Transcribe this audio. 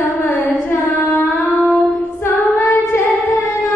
समझाऊं समझत।